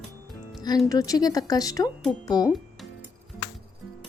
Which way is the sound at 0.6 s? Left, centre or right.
Centre.